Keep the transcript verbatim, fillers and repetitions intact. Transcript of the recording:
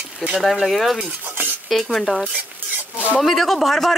कितना टाइम लगेगा अभी? एक मिनट और। मम्मी देखो भर भर।